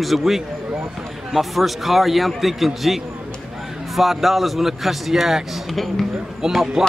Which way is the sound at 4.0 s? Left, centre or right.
Centre.